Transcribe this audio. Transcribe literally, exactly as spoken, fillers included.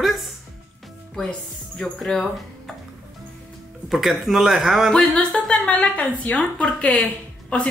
Pues yo creo. Porque antes no la dejaban. Pues no está tan mal la canción porque, o si.